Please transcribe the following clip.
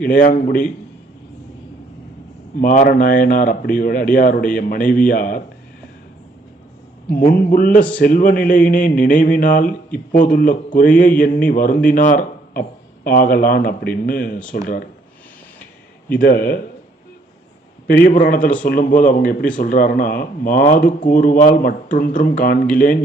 இளையாங்குடி மாறநாயனார் அப்படி அடியாருடைய மனைவியார் முன்புள்ள செல்வ நிலையினை நினைவினால் இப்போதுள்ள குறையை எண்ணி வருந்தினார் ஆகலான் அப்படின்னு சொல்கிறார். இதை பெரிய புராணத்தில் சொல்லும்போது அவங்க எப்படி சொல்கிறாருன்னா, மாது கூறுவால் மற்றொன்றும் காண்கிலேன்.